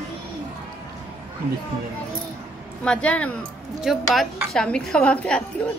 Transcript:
मज़ा जो बात शामी कबाब में आती है।